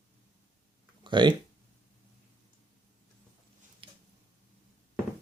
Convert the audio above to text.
OK.